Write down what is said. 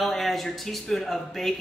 As your teaspoon of baking.